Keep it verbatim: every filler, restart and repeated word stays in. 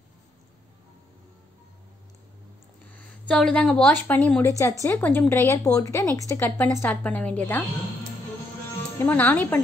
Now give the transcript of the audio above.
So அவ்வளோதாங்க, wash பண்ணி முடிச்சாச்சு. கொஞ்சம் ட்ரையர் போட்டுட்டு நெக்ஸ்ட்டு கட் பண்ண ஸ்டார்ட் பண்ண வேண்டியதான். என்னமோ நானே பண்ணுற.